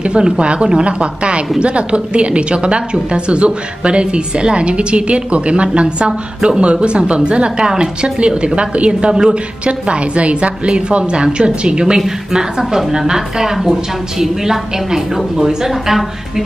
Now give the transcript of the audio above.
Cái phần khóa của nó là khóa cài cũng rất là thuận tiện để cho các bác chúng ta sử dụng. Và đây thì sẽ là những cái chi tiết của cái mặt đằng sau. Độ mới của sản phẩm rất là cao này, chất liệu thì các bác cứ yên tâm luôn, chất vải dày dặn lên form dáng chuẩn chỉnh cho mình. Mã sản phẩm là mã K195, em này độ mới rất là cao.